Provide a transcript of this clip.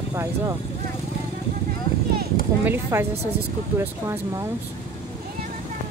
Rapaz, ó. Como ele faz essas esculturas com as mãos.